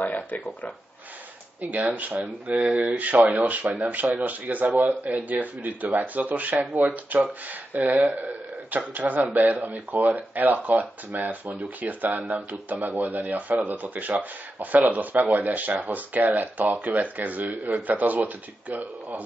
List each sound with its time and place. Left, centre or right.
0.0 s speech: left
1.9 s speech: right